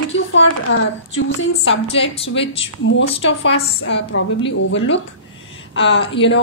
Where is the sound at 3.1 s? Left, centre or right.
Left.